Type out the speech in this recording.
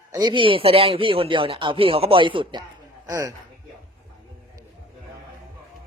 อันนี้พี่แสดงอยู่พี่คนเดียวเนี่ยเอาพี่เขาก็บริสุทธิ์เนี่ยเออ